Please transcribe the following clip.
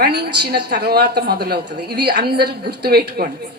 మరణించిన తర్వాత మొదలవుతుంది. ఇది అందరూ గుర్తుపెట్టుకోండి.